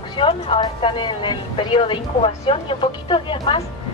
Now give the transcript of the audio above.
Ahora están en el periodo de incubación y en poquitos días más.